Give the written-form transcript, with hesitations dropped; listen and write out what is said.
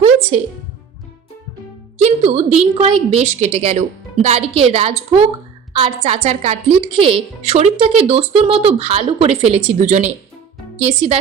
হয়েছে। কিন্তু দিন কয়েক বেশ কেটে গেল। দারিকের রাজভোগ আর চাচার কাটলেট খেয়ে শরীরটাকে দোস্তুর মতো ভালো করে ফেলেছি দুজনে। কেসিদা।